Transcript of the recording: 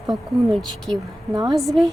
Пакуночків назви.